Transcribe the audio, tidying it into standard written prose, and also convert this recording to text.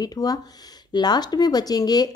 हुआ। लास्ट में बचेंगे।